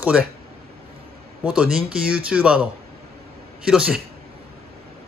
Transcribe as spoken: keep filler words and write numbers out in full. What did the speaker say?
子で元人気 YouTuber のヒロシ。